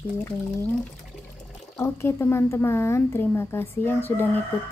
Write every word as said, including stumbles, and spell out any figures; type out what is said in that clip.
Piring. Oke teman-teman, terima kasih yang sudah ngikutin.